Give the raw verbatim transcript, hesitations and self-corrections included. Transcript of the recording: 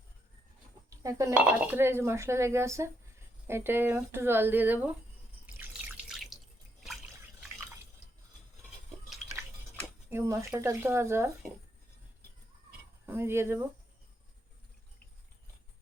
এখন এই পাত্রে এই যে মশলা লেগে আছে, এটা একটু জল দিয়ে দেবো। এই মশলাটা ধোয়া জল আমি দিয়ে দেবো।